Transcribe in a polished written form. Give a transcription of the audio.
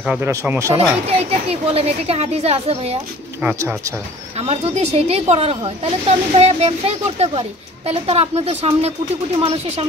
খাওয়া দাওয়ার সমস্যা না। এটা কি বলেন, এটা কি হাদিসে আছে ভাইয়া? আচ্ছা আচ্ছা। আমার যদি সেইটাই করার হয় তাহলে তো আমি ভাইয়া ব্যবসাই করতে পারি, তাহলে তার আপনাদের সামনে কোটি কোটি মানুষের সামনে।